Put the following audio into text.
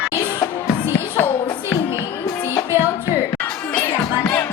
洗手姓名及标志。 คือสยามบัลเล่